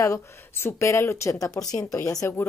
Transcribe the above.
Supera el 80% y aseguró.